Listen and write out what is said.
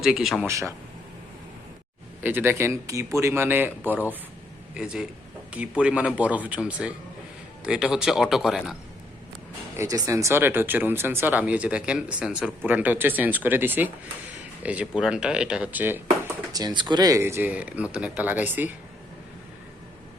যে কি সমস্যা। এই যে দেখেন কি পরিমাণে বরফ, এই যে কি পরিমাণে বরফ জমছে। তো এটা হচ্ছে অটো করে না। এই যে সেন্সর, এটা হচ্ছে রুম সেন্সর। আমি এই যে দেখেন সেন্সর পুরানটা হচ্ছে চেঞ্জ করে দিছি। এই যে পুরানটা, এটা হচ্ছে চেঞ্জ করে এই যে নতুন একটা লাগাইছি।